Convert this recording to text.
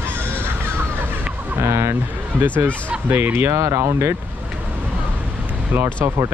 And this is the area around it. Lots of hotels.